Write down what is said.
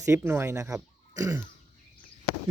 10 หน่วยนะครับ